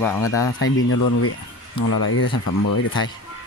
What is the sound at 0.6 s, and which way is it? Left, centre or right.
Speech, left.